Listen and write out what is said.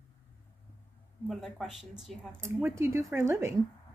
What other questions do you have for me? What do you do for a living?